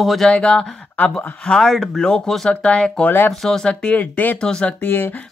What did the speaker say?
हो जाएगा। अब हार्ट ब्लॉक हो सकता है, कोलैप्स हो सकती है, डेथ हो सकती है।